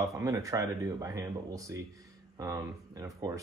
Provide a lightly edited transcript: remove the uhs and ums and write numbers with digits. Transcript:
I'm gonna try to do it by hand, but we'll see. And of course,